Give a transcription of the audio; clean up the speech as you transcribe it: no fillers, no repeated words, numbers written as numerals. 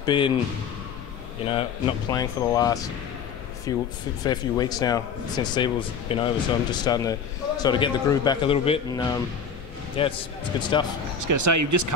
Been, you know, not playing for the last fair few weeks now since SEABL's been over, so I'm just starting to sort of get the groove back a little bit, and yeah, it's good stuff. I was going to say, you've just